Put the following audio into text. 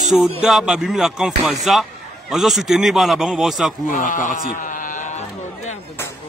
Soda babimi na camp Faza, bazosoutenir bana bango baosala kuluna na quartier.